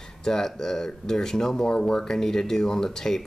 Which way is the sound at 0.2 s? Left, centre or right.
Centre.